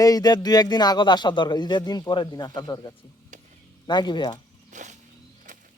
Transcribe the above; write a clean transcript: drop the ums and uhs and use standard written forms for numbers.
এই ঈদের দুই একদিন আগত আসার দরকার, ঈদের দিন পরের দিন আসার দরকার ছিল নাকি ভাইয়া?